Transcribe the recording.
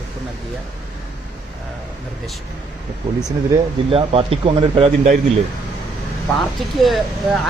നൽകിയ നിർദ്ദേശം. പോലീസിനെതിരെ ജില്ലാ പാർട്ടിക്കും അങ്ങനെ ഒരു പരാതി ഉണ്ടായിരുന്നില്ലേ? പാർട്ടിക്ക്.